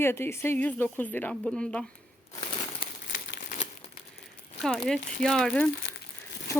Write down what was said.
Fiyatı ise 109 lira bunun da. Gayet yarın.